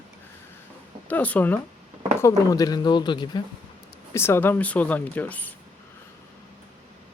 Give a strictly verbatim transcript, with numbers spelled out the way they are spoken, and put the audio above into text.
Daha sonra Cobra modelinde olduğu gibi bir sağdan bir soldan gidiyoruz.